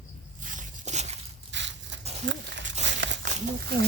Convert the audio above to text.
ดูกิ่ง